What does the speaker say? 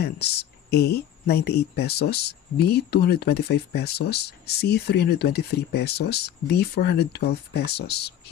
A. 98 pesos, B. 225 pesos, C. 323 pesos, D. 412 pesos.